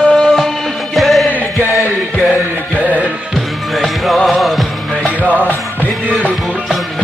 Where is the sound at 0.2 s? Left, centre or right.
Centre.